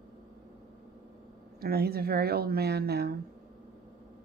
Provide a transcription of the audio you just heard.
And he's a very old man now.